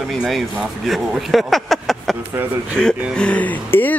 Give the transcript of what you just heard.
Many names and I forget what we call it. The feather chicken. Is